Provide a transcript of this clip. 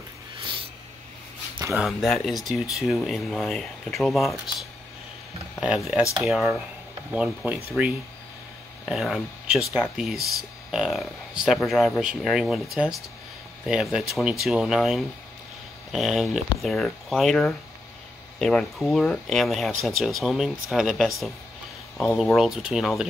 That is due to, in my control box, I have the SKR 1.3, and I've just got these stepper drivers from Eryone to test. They have the 2209, and they're quieter, they run cooler, and they have sensorless homing. It's kind of the best of all the worlds between all the